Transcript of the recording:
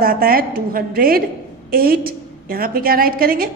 आता है 208। यहाँ पे क्या राइट करेंगे?